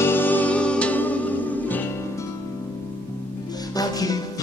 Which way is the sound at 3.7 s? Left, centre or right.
Left.